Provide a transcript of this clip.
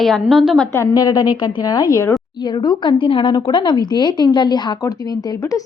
11 ಮತ್ತು 12ನೇ ಕಂತಿನ ಹಣ ಎರಡೂ ಕಂತಿನ ಹಣನೂ ಕೂಡ ನಾವು ಇದೇ ತಿಂಗಳಲ್ಲಿ ಹಾಕೊಡ್ತೀವಿ ಅಂತ ಹೇಳ್ಬಿಟ್ಟು.